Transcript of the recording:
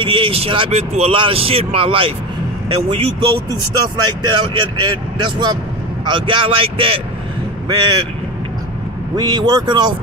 Radiation. I've been through a lot of shit in my life. And when you go through stuff like that, and that's why a guy like that, man, we ain't working off.